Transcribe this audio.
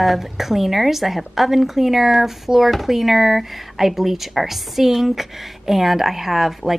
Of cleaners. I have oven cleaner, floor cleaner, I bleach our sink, and I have